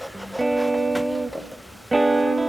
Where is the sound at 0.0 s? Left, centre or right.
Centre.